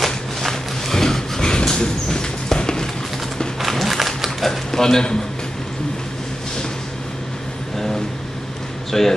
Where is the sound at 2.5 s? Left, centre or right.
Left.